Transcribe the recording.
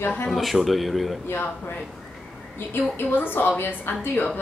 On the shoulder area, right? Yeah, correct. It wasn't so obvious until you apply.